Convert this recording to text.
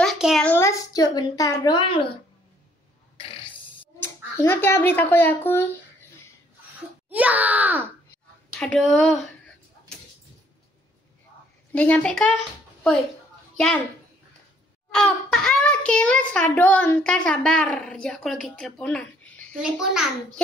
Lah keles, cuk, bentar doang loh. Ingat ya beli takoyaki. Ya. Aduh. Udah nyampe kah? Woi, Yan. Apa lah keles? Aduh, ntar sabar. Ya, aku lagi teleponan. Teleponan.